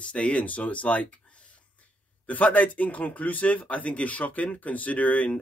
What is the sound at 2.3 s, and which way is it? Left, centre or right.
Speech, left.